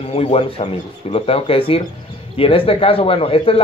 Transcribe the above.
Muy buenos amigos, y lo tengo que decir. Y en este caso, bueno, esta es la